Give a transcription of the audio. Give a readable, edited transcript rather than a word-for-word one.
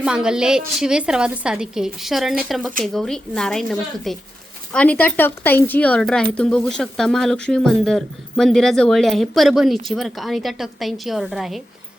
मांगल्ये शिवे सर्वार्थ साधिके शरण्ये त्र्यंबके गौरी नारायण नमस्तुते. अनिता टक ताईंची ऑर्डर आहे, तुम्ही बघू शकता. महालक्ष्मी मंदिराजवळ आहे, परभणीची बरं का. अनिता टक ताईंची ऑर्डर आहे.